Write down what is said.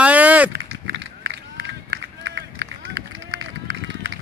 Nice.